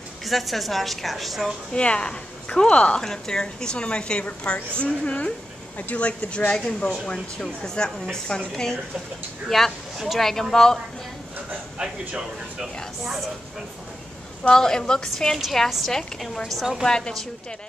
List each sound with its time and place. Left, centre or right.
0.2 s a woman's voice: centre
1.7 s a woman's voice: left
3.0 s a woman's voice: centre
6.6 s a woman's voice: centre
9.5 s a woman's voice: centre
12.1 s speech: centre
14.5 s a woman's voice: centre
15.3 s a woman's voice: centre
15.9 s a woman's voice: centre
16.8 s a woman's voice: centre